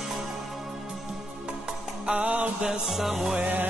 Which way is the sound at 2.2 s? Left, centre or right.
Right.